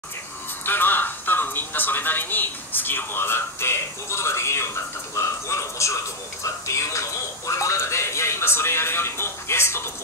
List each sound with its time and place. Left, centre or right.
0.7 s a man's voice: left